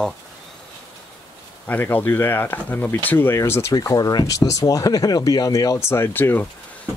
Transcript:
I think I'll do that. Then there'll be two layers of 3/4 inch. This one, and it'll be on the outside too.